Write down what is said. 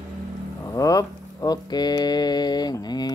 Hop, oke.